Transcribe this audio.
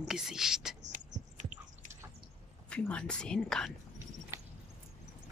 Gesicht, wie man sehen kann.